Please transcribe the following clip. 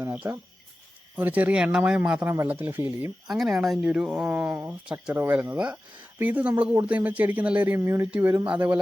അതിനകത്ത് ഒരു ചെറിയ എണ്ണമയം മാത്രം വെള്ളത്തിൽ ഫീൽ ചെയ്യും. അങ്ങനെയാണ് അതിന്റെ ഒരു സ്ട്രക്ചർ വരുന്നത്. അപ്പോൾ ഇത് നമ്മൾ കൊടുത്തു കഴിയുമ്പോൾ ചെടിക്ക് നല്ലൊരു ഇമ്മ്യൂണിറ്റി വരും. അതേപോലെ.